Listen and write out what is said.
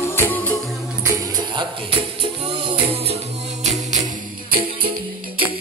Be happy.